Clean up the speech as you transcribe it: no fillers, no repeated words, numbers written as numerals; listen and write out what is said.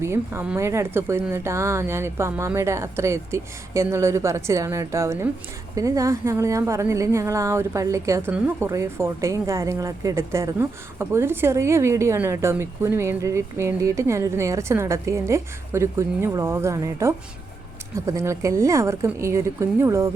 അമ്മയുടെ അടുത്ത് പോയി നിന്നിട്ട് ഞാനിപ്പോൾ അമ്മാമ്മയുടെ അത്ര എത്തി എന്നുള്ളൊരു പറച്ചിലാണ് കേട്ടോ അവനും. പിന്നെ ഇതാ ഞാൻ പറഞ്ഞില്ലേ, ഞങ്ങൾ ആ ഒരു പള്ളിക്കകത്ത് നിന്ന് കുറേ ഫോട്ടോയും കാര്യങ്ങളൊക്കെ എടുത്തായിരുന്നു. അപ്പോൾ ഇതൊരു ചെറിയ വീഡിയോ ആണ് കേട്ടോ. മിക്കുവിന് വേണ്ടിയിട്ട് ഞാനൊരു നേർച്ച നടത്തിയതിന്റെ ഒരു കുഞ്ഞു വ്ളോഗാണ് കേട്ടോ. അപ്പോൾ നിങ്ങൾക്കെല്ലാവർക്കും ഈ ഒരു കുഞ്ഞു വ്ളോഗ്.